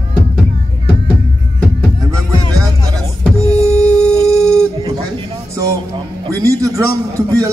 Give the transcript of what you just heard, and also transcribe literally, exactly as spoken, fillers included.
And when we're dead, then it's okay. So we need the drum to be.